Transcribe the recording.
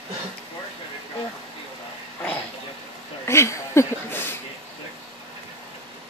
Ugh.